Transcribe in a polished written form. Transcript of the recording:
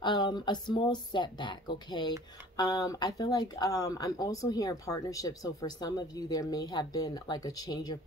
A small setback, okay? I feel like I'm also hearing partnership. So for some of you, there may have been like a change of